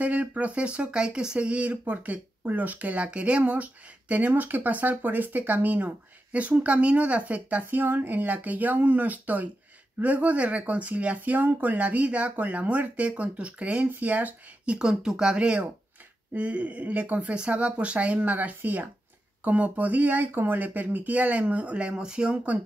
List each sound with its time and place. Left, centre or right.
0.0 s speech: right
14.8 s speech: centre